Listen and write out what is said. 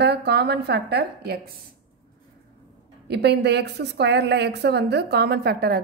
Common factor x. இப்போ இந்த X ஸ்கொயரில் எக்ஸை வந்து காமன் ஃபேக்டர்.